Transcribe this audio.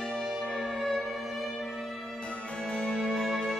(no speech)